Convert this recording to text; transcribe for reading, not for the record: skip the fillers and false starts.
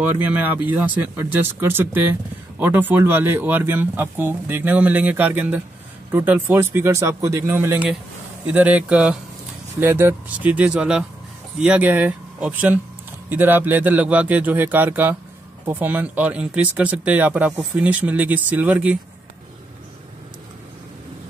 ORVM है, आप यहाँ से एडजस्ट कर सकते हैं। ऑटो फोल्ड वाले ORVM आपको देखने को मिलेंगे कार के अंदर। टोटल 4 स्पीकर्स आपको देखने को मिलेंगे। इधर एक लेदर स्टिचेज वाला दिया गया है ऑप्शन, इधर आप लेदर लगवा के जो है कार का परफॉर्मेंस और इंक्रीज कर सकते हैं। यहाँ पर आपको फिनिश मिलेगी सिल्वर की।